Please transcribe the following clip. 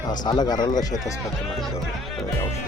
ಸಾಲಗಾರರಲ್ಲದ ಕ್ಷೇತ್ರ ಸ್ಪರ್ಧೆ ಮಾಡಿದ್ರು ಅವರು.